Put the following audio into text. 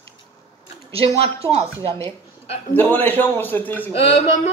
J'ai moins que toi, hein, si jamais. Devant les gens, on se tait, s'il vous plaît. Maman.